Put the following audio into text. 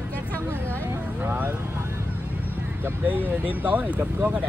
Chụp xong rồi gửi. Rồi. Chụp đi, đêm tối thì chụp có cái đẹp.